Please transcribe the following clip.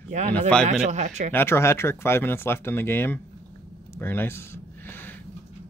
Yeah, another natural hat trick. Natural hat trick, 5 minutes left in the game. Very nice.